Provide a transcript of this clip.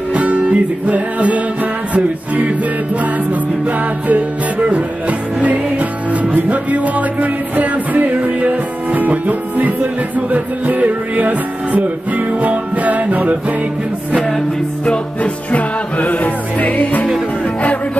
He's a clever man, so his stupid plans must be bad deliberately. We hope you all agree it's damn serious. When doctors sleep so little they're delirious. So if you want care, not a vacant stare, please stop this travesty. Everybody.